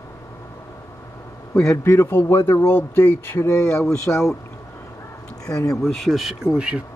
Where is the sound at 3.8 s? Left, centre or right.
Centre.